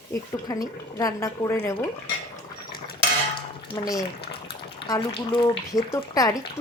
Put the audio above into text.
একটুখানি রান্না করে নেব, মানে আলুগুলো ভেতরটা আরেকটু।